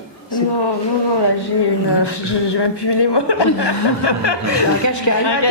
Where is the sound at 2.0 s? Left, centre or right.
Left.